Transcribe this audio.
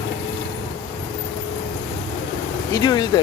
일요일.